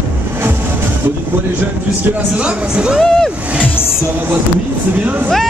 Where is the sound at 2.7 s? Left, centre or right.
Right.